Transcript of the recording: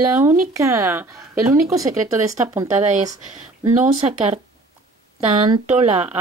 El único secreto de esta puntada es no sacar tanto la